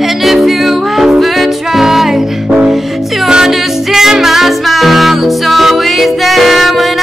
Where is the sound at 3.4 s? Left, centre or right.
Centre.